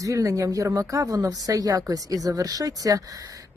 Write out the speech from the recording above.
Звільненням Єрмака воно все якось і завершиться.